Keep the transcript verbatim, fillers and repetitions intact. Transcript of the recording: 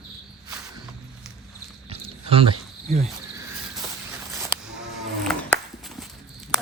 শুনুন ভাই। জি ভাই।